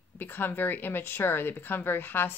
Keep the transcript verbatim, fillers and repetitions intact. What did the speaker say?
become very immature. They become very hostile.